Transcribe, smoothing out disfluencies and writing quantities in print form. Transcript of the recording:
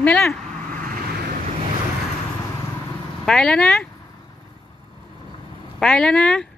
ไหมล่ะ ไปแล้วนะ ไปแล้วนะ